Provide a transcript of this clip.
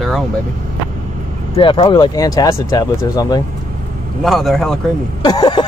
Their own, baby. Yeah, probably like antacid tablets or something. No, they're hella creamy.